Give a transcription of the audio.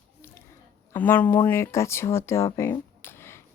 আমার মনের কাছে হতে হবে।